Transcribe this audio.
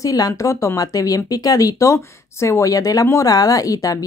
Cilantro, tomate bien picadito, cebolla de la morada y también.